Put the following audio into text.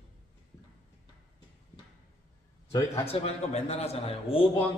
저희 단체반 이거 맨날 하잖아요. 5번.